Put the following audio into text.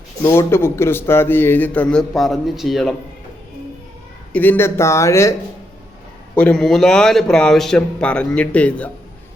Not ബുക്കിൽ ഉസ്താദ് എഴുതി തന്ന് പറഞ്ഞ് ചെയ്യണം. ഇതിന്റെ താഴെ ഒരു 3-4 പ്രാവശ്യം പറഞ്ഞിട്ട് എഴുതുക.